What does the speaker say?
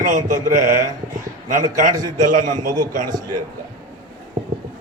ಏನು ಅಂತಂದರೆ, ನನಗೆ ಕಾಣಿಸಿದ್ದೆಲ್ಲ ನನ್ನ ಮಗು ಕಾಣಿಸ್ಲಿ ಅಂತ.